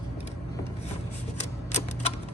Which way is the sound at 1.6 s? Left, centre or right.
Centre.